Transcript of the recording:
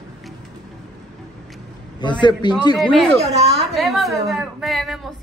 Ese pinche Julio. Llorar, me emocioné.